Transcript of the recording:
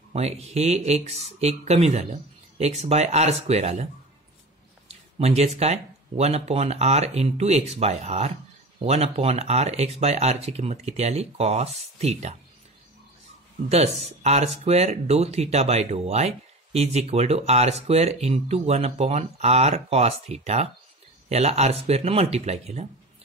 मग हे x एक कमी झालं, x bye are square आलं. म्हणजेच काय? One upon r into x by r. One upon r x by आरची किंमत किती आली? Cos theta. Thus r square dou theta by dou y is equal to r square into one upon r cos theta. याला R स्क्वेअरनं multiply केलं.